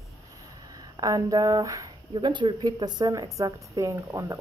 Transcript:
And you're going to repeat the same exact thing on the